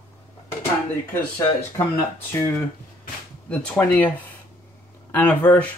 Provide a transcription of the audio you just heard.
Apparently, because it's coming up to the 20th anniversary.